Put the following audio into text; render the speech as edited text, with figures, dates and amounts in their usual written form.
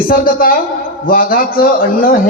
निसर्गतः वाघाचं अन्न हे.